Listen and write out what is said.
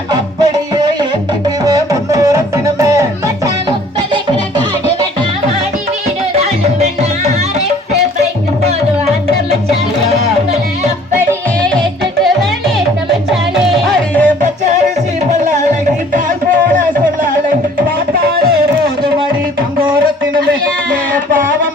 அப்படியே ஏத்துக்குவே முன்னூறு தினமே. மச்சான் 30 ஏக்கர் காடு வேண்டாம், மாடி வீடு தானும் வேண்டாம், RX bike போதும் ஆசை மச்சானே. உங்களை அப்படியே ஏத்துக்குவேன் நேச மச்சானே. அடியே பச்சரிசி பல்லழகி, பால் போல சொல்லழகி, பார்த்தாலே போதுமடி தங்கோரத்தினமே. ஏ பாவம்.